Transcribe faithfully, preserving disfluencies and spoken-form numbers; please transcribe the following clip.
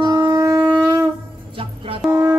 ଚକ୍ର।